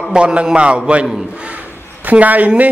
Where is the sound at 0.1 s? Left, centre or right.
Right.